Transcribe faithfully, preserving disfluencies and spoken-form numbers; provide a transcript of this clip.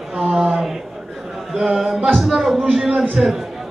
Uh, the ambassador of New Zealand said,